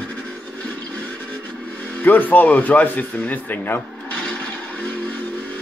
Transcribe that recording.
Good four-wheel drive system in this thing, though.